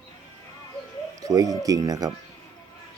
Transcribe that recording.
สวยจริง ๆ นะครับ